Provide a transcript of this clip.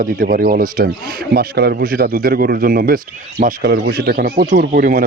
দিতে পারি always time. মাসকালের ভুসিটা দুধের গরুর জন্য বেস্ট। মাসকালের ভুসিটা এখানে প্রচুর পরিমাণে।